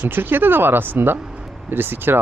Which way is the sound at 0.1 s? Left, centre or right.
Right.